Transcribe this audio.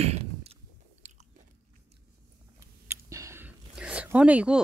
아니 이거.